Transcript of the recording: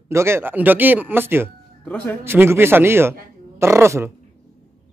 Ndoke ndoki mesti yo. Terus ya? Seminggu pisan iya. Terus lho.